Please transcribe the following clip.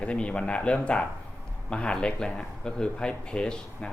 ก็จะมีวรรณะเริ่มจาก มหาดเล็กเลยฮะก็คือไพ่เพจนะ